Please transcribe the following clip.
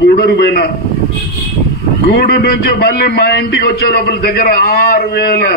గూడూరు పోయినా, గూడూరు నుంచి మళ్ళీ మా ఇంటికి వచ్చే లోపల దగ్గర 6,000.